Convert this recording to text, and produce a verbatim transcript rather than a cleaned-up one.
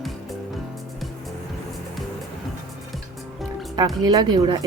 टाकलेला घेवडा.